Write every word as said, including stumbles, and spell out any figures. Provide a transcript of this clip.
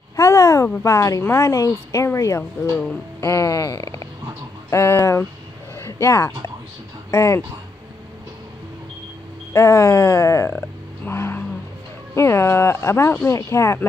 Hello everybody, my name's Ariel Bloom, and, um, yeah, and, uh, you know, about me cat.